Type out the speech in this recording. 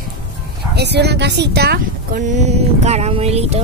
Es una casita con un caramelito.